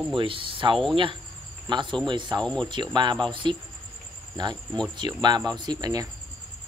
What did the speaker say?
16 nhá. Mã số 16 1,3 triệu bao ship. Đấy, 1,3 triệu bao ship anh em.